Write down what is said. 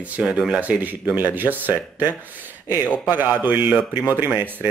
Edizione 2016-2017 e ho pagato il primo trimestre.